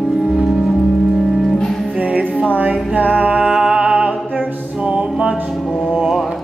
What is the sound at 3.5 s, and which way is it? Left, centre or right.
Music, centre.